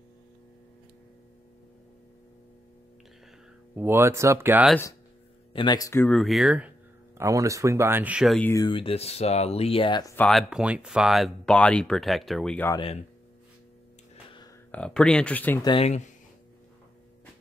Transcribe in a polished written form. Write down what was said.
What's up, guys? MX Guru here. I want to swing by and show you this Leatt 5.5 body protector we got in. Pretty interesting thing.